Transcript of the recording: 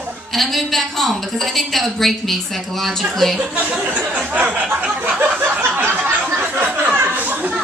And I moved back home because I think that would break me psychologically.